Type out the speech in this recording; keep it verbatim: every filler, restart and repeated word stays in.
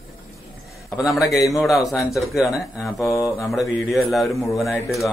അപ്പൊ നമ്മുടെ ഗെയിം ഇവിടെ അവസാനിച്ചിരിക്കുകയാണ്. അപ്പോ നമ്മുടെ വീഡിയോ എല്ലാവരും മുഴുവനായിട്ട്.